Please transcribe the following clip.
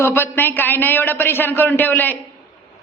झोपत नाही, काय नाही, एवढं परेशान करून ठेवलंय.